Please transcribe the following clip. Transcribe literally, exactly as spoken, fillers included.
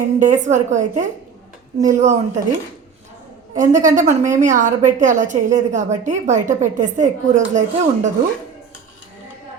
Ten days వరకు అయితే నిల్వ ఉంటుంది. ఎందుకంటే మనం ఏమీ ఆరబెట్టి అలా చేయలేదు కాబట్టి బయట పెట్టేస్తే ఎక్కువ రోజులైతే ఉండదు.